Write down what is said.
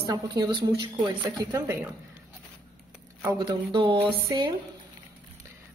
Mostrar um pouquinho dos multicores aqui também, ó. Algodão doce.